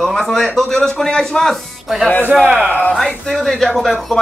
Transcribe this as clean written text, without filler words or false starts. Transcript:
と思いますので、どうぞよろしくお願いします。お願いします。はい、ということで、じゃあ今回はここまで。